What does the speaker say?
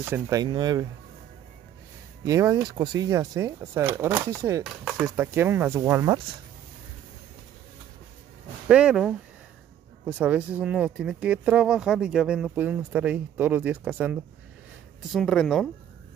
69. Y hay varias cosillas, ¿eh? O sea, ahora sí se estaquearon las Walmarts. Pero, pues a veces uno tiene que trabajar y ya ven, no puede uno estar ahí todos los días cazando. Este es un Renault.